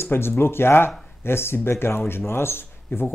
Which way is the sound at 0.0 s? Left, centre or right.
Left.